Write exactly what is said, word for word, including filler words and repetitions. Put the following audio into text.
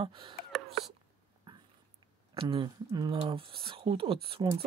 Na wschód od słońca.